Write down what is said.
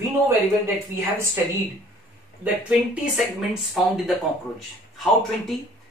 We know very well that we have studied the 20 segments found in the cockroach. How 20?